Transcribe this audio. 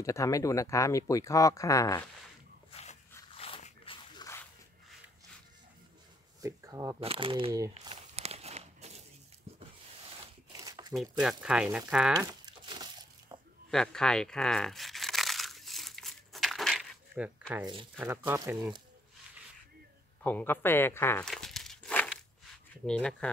จะทำให้ดูนะคะ มีปุ๋ยคอกค่ะ ปุ๋ยคอกแล้วก็มีเปลือกไข่นะคะ เปลือกไข่ค่ะ เปลือกไข่นะคะ แล้วก็เป็น ผงกาแฟค่ะ แบบนี้นะคะ